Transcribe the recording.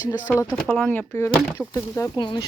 İçinde salata falan yapıyorum. Çok da güzel kullanışlı.